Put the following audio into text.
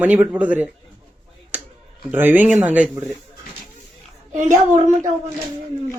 ಮನಿ ಬಿಟ್ಬಿಡುದ್ರಿ. Driving ಇಂದ ಹಂಗೈತ್ ಬಿಡ್ರಿ. India board ಮಟ್ಟ ಬಂದಾರ್ರಿ ನಿಮ್ದು.